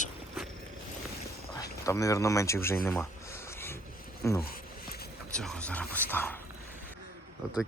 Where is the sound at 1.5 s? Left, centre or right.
Centre.